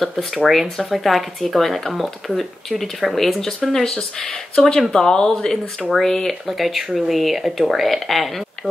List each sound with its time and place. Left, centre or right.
0.0 s speech: centre
3.3 s speech: centre
4.2 s speech: left
6.4 s speech: centre